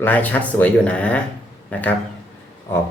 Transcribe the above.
ลายชัดสวยอยู่นะครับ ออก